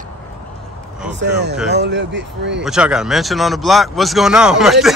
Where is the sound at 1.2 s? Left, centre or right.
Right.